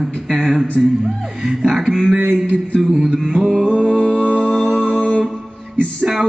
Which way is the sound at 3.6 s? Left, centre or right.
Right.